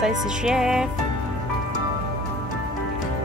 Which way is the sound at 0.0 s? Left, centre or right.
Centre.